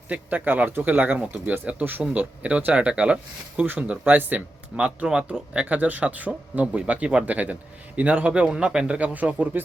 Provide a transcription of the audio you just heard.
প্রত্যেকটা কালার চোখে লাগার মতো ভিউয়ার্স, এত সুন্দর। এটা হচ্ছে আরেকটা কালার, খুবই সুন্দর। প্রাইস সেম, মাত্র মাত্র 1790। বাকি পার্ট দেখাই দেন। ইনার হবে ওন্না, প্যান্টের কাপড় সহ 4 পিস।